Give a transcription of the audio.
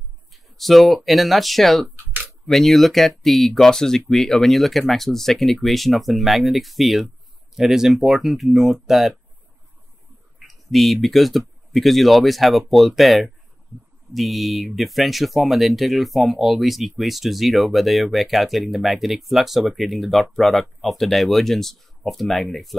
So in a nutshell, when you look at the Gauss's equation, when you look at Maxwell's second equation of a magnetic field, it is important to note that because you'll always have a pole pair, the differential form and the integral form always equates to zero, whether we're calculating the magnetic flux or we're creating the dot product of the divergence of the magnetic flux.